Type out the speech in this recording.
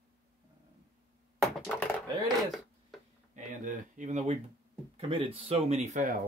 There it is. And even though we committed so many fouls,